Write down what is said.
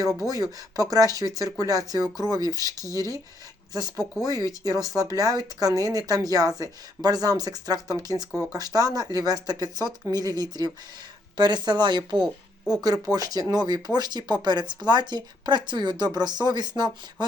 Звіробою покращують циркуляцію крові в шкірі, заспокоюють і розслабляють тканини та м'язи. Бальзам з екстрактом кінського каштана Лівеста 500 мл. Пересилаю по Укрпошті, Новій пошті, по передсплаті. Працюю добросовісно.